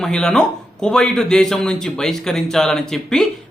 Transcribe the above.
మహిళను కువైట్ దేశం నుంచి బహిష్కరించాలని చెప్పి.